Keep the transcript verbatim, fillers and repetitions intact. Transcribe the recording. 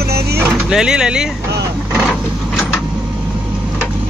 ले ली ले ली। हाँ।